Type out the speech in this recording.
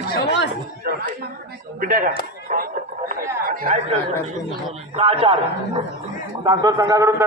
पिट्या का 6-4 चांदोर संघाकडून.